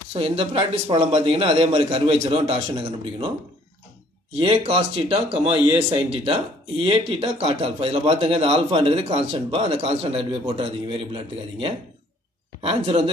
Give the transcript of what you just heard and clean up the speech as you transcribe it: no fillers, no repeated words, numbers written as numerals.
So இந்த practice problem பார்த்தீங்கன்னா அதே மாதிரி கர்வேச்சரும் டார்ஷனை கண்டுபிடிக்கணும். A cos theta comma A sine theta, A theta cot alpha. இதில் பார்த்துங்க, இந்த ஆல்ஃபான்றது கான்ஸ்டன்ட் பா, அந்த கான்ஸ்டன்ட் அப்படியே போட்டுறாதீங்க, வேரியபிள் எடுத்துக்காதீங்க. ஆன்சர் வந்து.